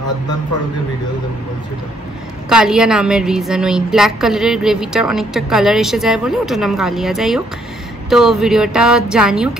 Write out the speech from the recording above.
আদনান ফারুকের ভিডিওতে বলছিল। কালিয়া নামের রিজন ওই ব্ল্যাক কালারের গ্রেভিটা অনেকটা কালার এসে যায় বলে ওটার নাম কালিয়া। যাই হোক, তো ভিডিওটা জানিও।